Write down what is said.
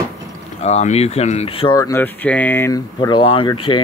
You can shorten this chain, put a longer chain.